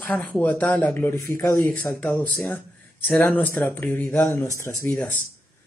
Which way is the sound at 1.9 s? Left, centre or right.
Left.